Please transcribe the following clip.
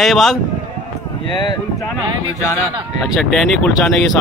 ये बाग ये कुलचाना। अच्छा, डैनी कुलचाने के साथ।